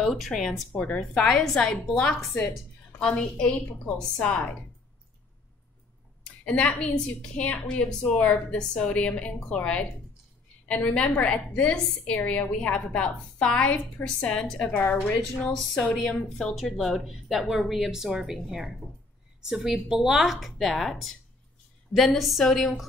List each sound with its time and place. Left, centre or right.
0.0 s a woman's voice: centre
0.7 s a woman's voice: centre
6.2 s a woman's voice: centre
15.1 s a woman's voice: centre